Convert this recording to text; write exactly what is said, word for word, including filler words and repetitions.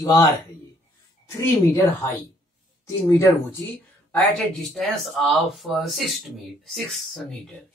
दीवार है ये, three metre high, तीन मीटर ऊंची, at a distance of six meter six meter.